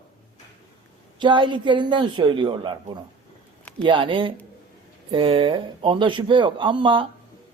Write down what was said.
Cahilliklerinden söylüyorlar bunu. Yani onda şüphe yok ama.